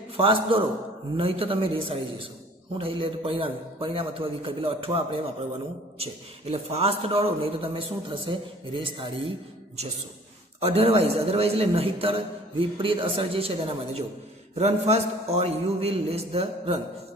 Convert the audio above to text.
Fast દોડો, નહીં તો તમે રેસ હારી જશો. શું થઈ? એટલે પરિણામ અથવા વિકલ્પ, એટલે અથવા આપણે વાપરવાનું છે. એટલે ફાસ્ટ દોડો, નહીં તો તમે શું થશે? રેસ હારી જશો. અધરવાઇઝ, અધરવાઇઝ એટલે નહીતર, વિપરીત અસર જે છે તેના માટે. જો, run fast or you will lose the run.